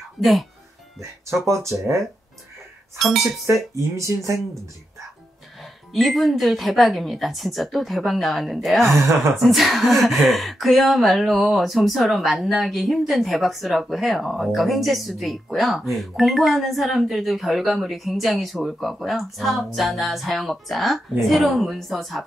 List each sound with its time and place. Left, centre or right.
0.2 s a woman's voice: centre
1.4 s speech: right
3.0 s a woman's voice: centre
3.4 s speech: right
5.9 s a woman's voice: centre